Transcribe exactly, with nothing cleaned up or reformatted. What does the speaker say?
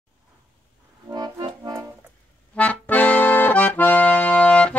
(no speech)